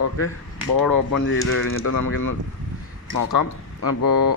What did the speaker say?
Okay, board open ചെയ്ത് കഴിഞ്ഞിട്ട് നമുക്കിന്ന് നോക്കാം. അപ്പോൾ